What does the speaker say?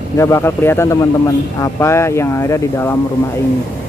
Nggak bakal kelihatan teman-teman apa yang ada di dalam rumah ini.